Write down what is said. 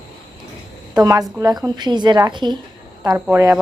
তো মাছগুলো এখন ফ্রিজে রাখি, তারপরে আবার।